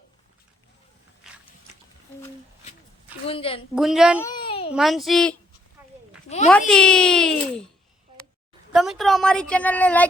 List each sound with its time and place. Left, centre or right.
1.2 s a sound: centre
3.2 s a woman's voice: centre
3.8 s a woman's voice: centre
4.3 s babbling: centre
4.7 s a woman's voice: centre
6.2 s speech: left
6.5 s a woman's voice: centre
8.7 s a woman's voice: centre